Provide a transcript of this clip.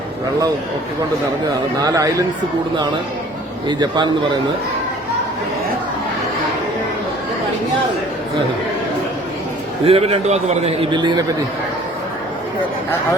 വെള്ളവും ഒക്കെ കൊണ്ട് നിറഞ്ഞതാണ്. 4 ഐലൻഡ്സ് കൂടുന്നതാണ് ഈ ജപ്പാൻ എന്ന് പറയുന്നത്. ഇതിനെപ്പറ്റി രണ്ടു വാക്ക് പറഞ്ഞേ, ഈ ബിൽഡിങ്ങിനെ പറ്റി.